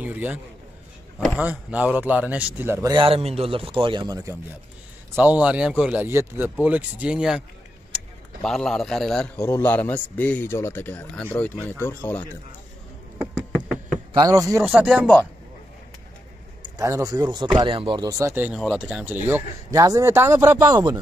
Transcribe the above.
Yurgan. Aha, наворот larini eshitdinglar. 1,5 ming dollar tiqib yuborganman ukam deyapti. Salonlarini ham ko'ringlar. 7 da полик, сиденья. Barlari qaranglar, rullarimiz behijolat akalar. Android monitor holati. Тонировка ga ruxsati ham bor. Тонировка ga ruxsatlari ham bor do'stlar. Texnik holati kamchilik yo'q. Gazi metanmi, propanmi buni?